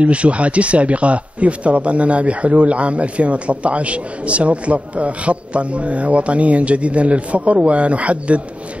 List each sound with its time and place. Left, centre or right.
0.0 s a man's voice: right